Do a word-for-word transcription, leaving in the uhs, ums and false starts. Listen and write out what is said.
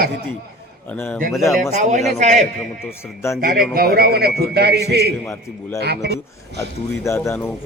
હતી અને મજા મસ્ત મજાનો કાર્યક્રમ હતો, શ્રદ્ધાંજલિનો કાર્યક્રમ હતો, એટલે વિશેષ કંઈ મારથી બોલાયું નતું. આ તુરી દાદાનો.